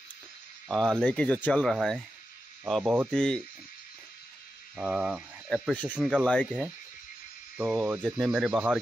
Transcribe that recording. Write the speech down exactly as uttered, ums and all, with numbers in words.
आ, लेके जो चल रहा है, आ, बहुत ही एप्रिसिएशन का लायक है। तो जितने मेरे बाहर।